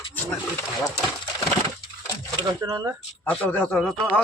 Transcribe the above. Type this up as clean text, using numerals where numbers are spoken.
Ato, ato, ato, ato.